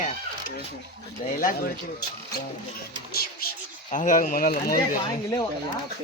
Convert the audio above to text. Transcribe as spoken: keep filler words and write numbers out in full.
Dialogue కొడితే. ఆగాగు మనల్ని.